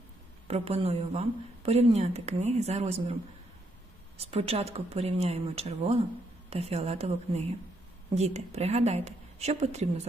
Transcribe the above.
Пропоную вам порівняти книги за розміром. Спочатку порівняємо червону та фіолетову книги. Діти, пригадайте, що потрібно.